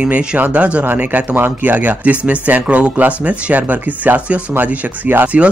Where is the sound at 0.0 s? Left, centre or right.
Right.